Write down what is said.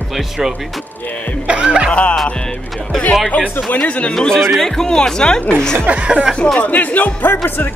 Place trophy. Yeah, here we go. Yeah, here we go. Marcus. Post the winners and the losers, man. Come on, son. There's no purpose to the